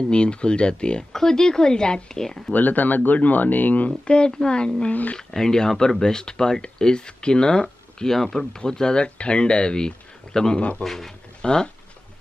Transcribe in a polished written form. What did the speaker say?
नींद खुल जाती है, खुद ही खुल जाती है। बोला था ना good morning. Good morning. And यहाँ पर best part is कि ना कि यहाँ पर बहुत ज़्यादा ठंड है अभी, मतलब हाँ।